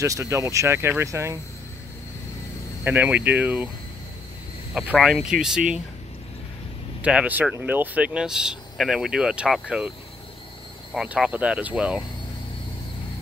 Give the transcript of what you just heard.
Just to double check everything. And then we do a prime QC to have a certain mil thickness, and then we do a top coat on top of that as well.